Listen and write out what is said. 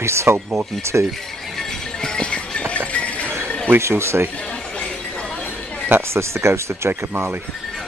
Sold more than two. We shall see. That's just the ghost of Jacob Marley.